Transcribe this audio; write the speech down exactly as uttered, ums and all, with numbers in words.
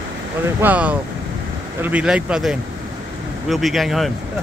Well, it, well, it'll be late by then. We'll be going home.